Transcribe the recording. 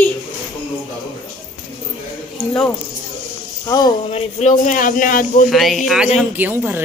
लो आओ हमारे व्लॉग में आपने आज बहुत आज हम गेहूं भर।